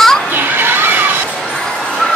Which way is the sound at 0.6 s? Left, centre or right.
Right.